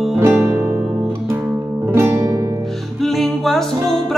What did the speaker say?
Línguas rubras.